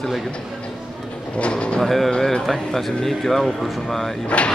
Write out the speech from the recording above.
Leikjum og það hefur verið dæmt ansi mikið af okkur svona í.